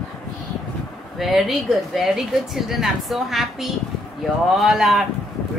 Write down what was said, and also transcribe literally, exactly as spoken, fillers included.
Very good, very good, children. I'm so happy you all are.